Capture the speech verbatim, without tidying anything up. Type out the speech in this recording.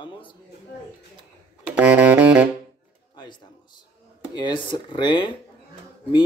Vamos. Ahí estamos. Es re, mi.